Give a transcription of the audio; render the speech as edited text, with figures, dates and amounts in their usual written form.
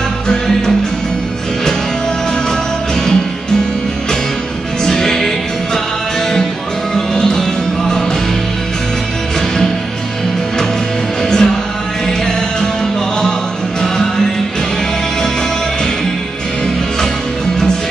Pray. Take my world apart. And I am on my knees.